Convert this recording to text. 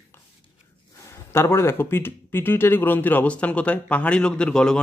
তারপরে দেখো পিটুইটারি গ্রন্থির অবস্থান কোথায়? পাহাড়ি লোকদের গলগণ্ড।